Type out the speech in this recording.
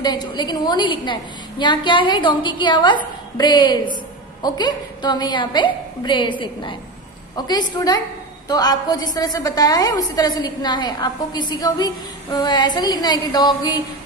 Dash, लेकिन वो नहीं लिखना है। यहाँ क्या है, डोंकी की आवाज ब्रेस। ओके, तो हमें यहाँ पे ब्रेस लिखना है। ओके स्टूडेंट, तो आपको जिस तरह से बताया है उसी तरह से लिखना है। आपको किसी को भी ऐसा नहीं लिखना है कि डॉगी।